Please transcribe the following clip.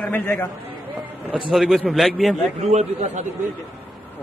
मिल जाएगा। अच्छा सादिक भाई, इसमें ब्लैक भी है, ये ब्लू है सादिक भाई।